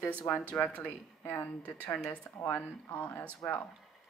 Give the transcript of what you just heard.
This one directly and turn this one on as well.